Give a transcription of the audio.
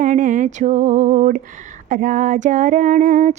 રણ છોડ, રાજા રણ.